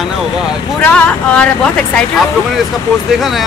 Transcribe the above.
होगा पूरा और बहुत एक्साइटेड। आप लोगों ने इसका पोस्ट देखा ना?